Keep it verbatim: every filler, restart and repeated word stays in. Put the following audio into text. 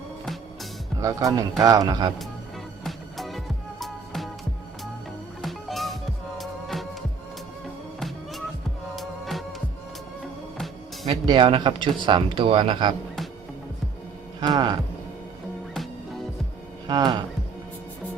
แล้วก็หนึ่งเก้านะครับ เม็ดเดียวนะครับชุดสามตัวนะครับ ห้า ห้า